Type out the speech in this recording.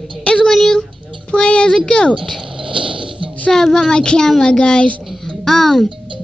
is when you play as a goat. Sorry about my camera, guys.